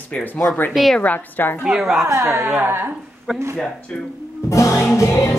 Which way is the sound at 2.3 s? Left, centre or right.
Right.